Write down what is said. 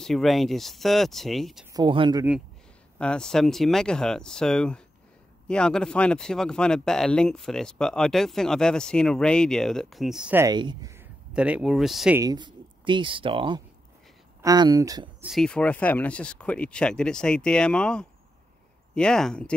Range is 30 to 470 megahertz. So yeah, I'm going to see if I can find a better link for this, but I don't think I've ever seen a radio that can say that it will receive D-Star and C4FM. Let's just quickly check. Did it say DMR? Yeah,